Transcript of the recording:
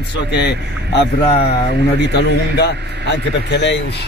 Penso che avrà una vita lunga, anche perché lei